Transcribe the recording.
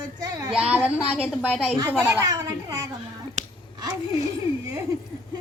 యాదన్నా నాకైతే బయట ఐసు పడాల. రావాలంటే రాదమ్మా అది.